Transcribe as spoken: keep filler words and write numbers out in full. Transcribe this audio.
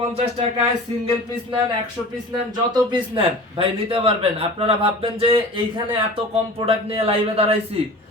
পঞ্চাশ টাকায় single piece নেন, একশো পিস নেন, যত পিস নেন ভাই নিতে পারবেন। আপনারা ভাববেন যে এইখানে এত কম প্রোডাক্ট নিয়ে লাইভে দাঁড়াইছি।